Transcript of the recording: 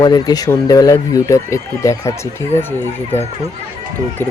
তোমাদেরকে সন্ধ্যেবেলার ভিউটা একটু দেখাচ্ছি, ঠিক আছে? এই যে দেখো তো।